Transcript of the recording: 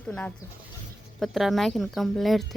ના પતરા નાખીને કમ્પ્લીટ.